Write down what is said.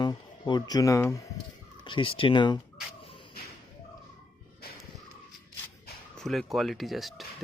Arjuna, Christina, ফুলের quality just.